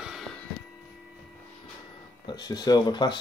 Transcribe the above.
That's your silver classic.